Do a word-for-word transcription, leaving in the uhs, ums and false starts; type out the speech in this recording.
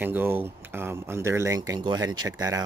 Can go, um, on their link and go ahead and check that out.